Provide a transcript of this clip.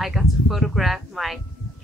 I got to photograph my